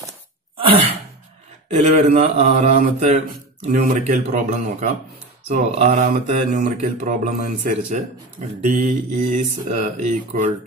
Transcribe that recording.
ഇതിൽ വരുന്ന ആറാമത്തെ ന്യൂമറിക്കൽ പ്രോബ്ലം നോക്കാം. സോ ആറാമത്തെ ന്യൂമറിക്കൽ പ്രോബ്ലം അനുസരിച്ച് D is equal.